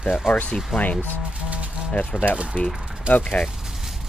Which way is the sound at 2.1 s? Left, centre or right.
Left.